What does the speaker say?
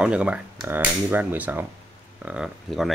Nha các bạn. Midbass 16. Đó, thì con này.